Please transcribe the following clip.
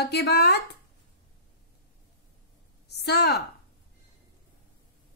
के बाद स।